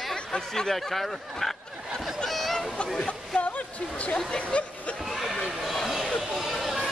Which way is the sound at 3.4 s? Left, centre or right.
Left.